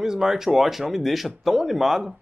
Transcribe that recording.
Um smartwatch não me deixa tão animado.